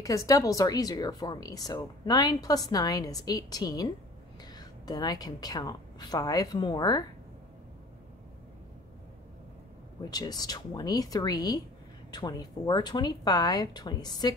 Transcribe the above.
Because doubles are easier for me. So 9 plus 9 is 18. Then I can count 5 more, which is 23, 24, 25, 26,